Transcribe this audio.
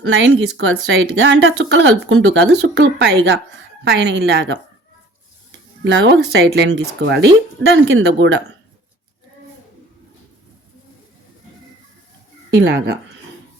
Line గీసుకోవాలి స్ట్రైట్గా. అంటే ఆ చుక్కలు కలుపుకుంటూ కాదు, చుక్కలు పైన ఇలాగా ఒక స్ట్రైట్ లైన్ గీసుకోవాలి. దాని కింద కూడా ఇలాగా.